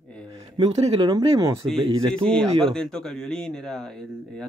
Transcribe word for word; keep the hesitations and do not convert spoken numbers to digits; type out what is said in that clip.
Eh, Me gustaría que lo nombremos, y el sí, sí, sí, estudio. Aparte él toca el violín, era, él, eh, ha